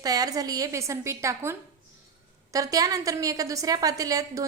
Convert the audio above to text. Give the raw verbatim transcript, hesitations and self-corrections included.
तयार झाली आहे बेसन पीठ टाकून. तर त्यानंतर मी एका दुसऱ्या पातेल्यात दोन.